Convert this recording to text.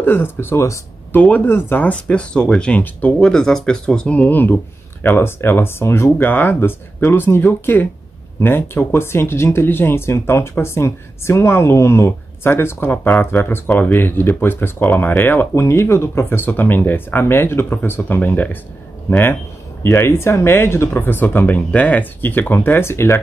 As pessoas, gente, todas as pessoas no mundo, elas são julgadas pelos nível Q, né? Que é o quociente de inteligência. Então, tipo assim, se um aluno sai da escola prata, vai para a escola verde e depois para a escola amarela, o nível do professor também desce, a média do professor também desce, né? E aí, se a média do professor também desce, o que que acontece? Ele